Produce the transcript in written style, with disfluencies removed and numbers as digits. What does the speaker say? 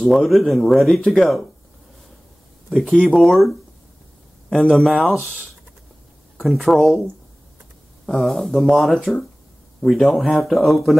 Loaded and ready to go. The keyboard and the mouse control the monitor. We don't have to open